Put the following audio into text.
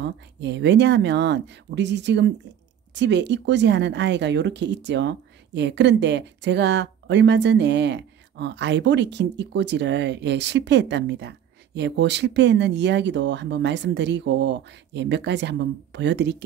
예, 왜냐하면 우리 지금 집에 잎꽂이 하는 아이가 요렇게 있죠. 예, 그런데 제가 얼마 전에 아이보리킨 잎꽂이를 실패했답니다. 예, 그 실패했는 이야기도 한번 말씀드리고 예, 몇 가지 한번 보여드릴게요.